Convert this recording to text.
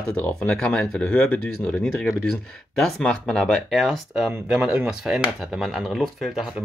Drauf. Und da kann man entweder höher bedüsen oder niedriger bedüsen. Das macht man aber erst, wenn man irgendwas verändert hat, wenn man einen anderen Luftfilter hat, wenn